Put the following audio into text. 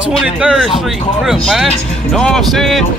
23rd Street Crip, man. Know what I'm saying?